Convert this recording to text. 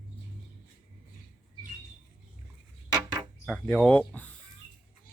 อ่ะเดี๋ยว